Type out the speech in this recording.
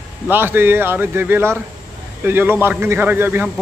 Last है ये RS JVLR, ये येलो मार्किंग दिखा रहा है कि अभी हम।